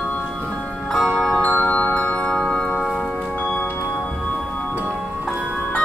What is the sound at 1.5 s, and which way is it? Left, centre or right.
Music, left.